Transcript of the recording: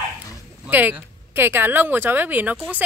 Kể cả lông của chó bé bỉ nó cũng sẽ.